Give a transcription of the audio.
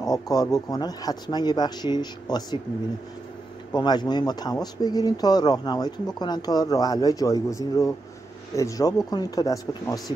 آب کار بکنه، حتما یه بخشیش آسیب می‌بینه. با مجموعه ما تماس بگیرین تا راهنماییتون بکنن تا راه حل‌های جایگزین رو اجرا بکنین تا دستگاهتون آسیب.